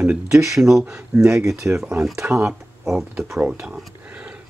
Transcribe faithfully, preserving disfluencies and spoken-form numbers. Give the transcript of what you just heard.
An additional negative on top of the proton.